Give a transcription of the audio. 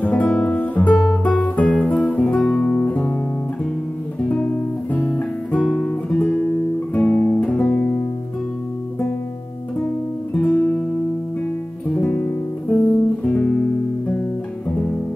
(no speech)